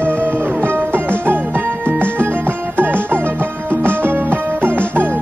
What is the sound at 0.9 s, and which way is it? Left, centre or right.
Music, right.